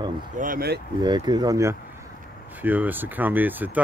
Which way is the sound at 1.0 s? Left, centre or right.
Centre.